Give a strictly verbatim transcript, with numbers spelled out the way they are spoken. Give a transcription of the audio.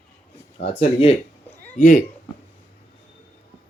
हा चल ये ये.